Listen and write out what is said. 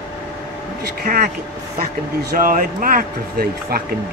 I just can't get the fucking desired mark of these fucking